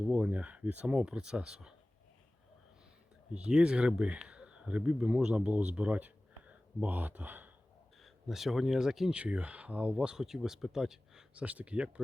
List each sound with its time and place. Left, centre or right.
0.1 s speech: centre
3.3 s speech: centre